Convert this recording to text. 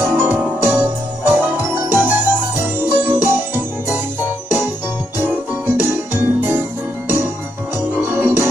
(no speech)